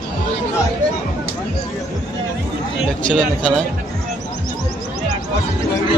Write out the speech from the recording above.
দেখছিলেন এখানে।